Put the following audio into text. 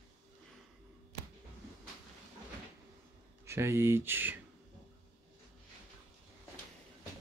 Și aici.